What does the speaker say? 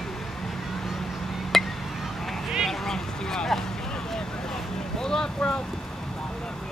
Hold up, Ralph.